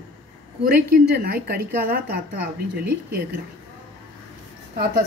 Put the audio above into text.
குறைக்கின்ற நாய் கடிக்காதா தாத்தா அப்படின்னு சொல்லி கேட்குறான். தாத்தா.